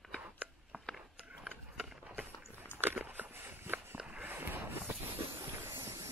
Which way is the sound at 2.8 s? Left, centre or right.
Right.